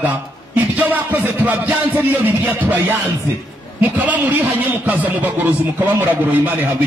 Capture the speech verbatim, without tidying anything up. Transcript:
Ibyo bakoze turabyanze, niyo Bibiliya turayanze. Mukaba murihanye, mukaza mu bagorozi, mukaba muragoroye. Imana ihabwa.